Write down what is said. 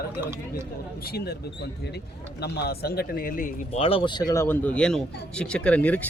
ಆರೋಗ್ಯವಾಗಿರಬೇಕು, ಅವರು ಖುಷಿಯಿಂದ ಇರಬೇಕು ಅಂತ ಹೇಳಿ ನಮ್ಮ ಸಂಘಟನೆಯಲ್ಲಿ ಈ ಭಾಳ ವರ್ಷಗಳ ಒಂದು ಏನು ಶಿಕ್ಷಕರ ನಿರೀಕ್ಷೆ.